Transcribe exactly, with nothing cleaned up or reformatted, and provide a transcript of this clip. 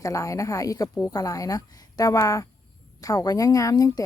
ก็หลายนะคะ อีกระปูก็หลายนะ แต่ว่า เขาก็ยังงามยังแต